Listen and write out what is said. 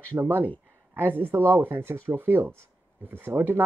Of money, as is the law with ancestral fields. If the seller did not